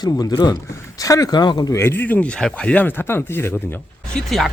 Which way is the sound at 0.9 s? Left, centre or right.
Left.